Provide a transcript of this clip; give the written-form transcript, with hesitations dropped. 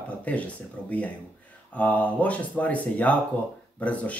Pa teže se probijaju. A loše stvari se jako brzo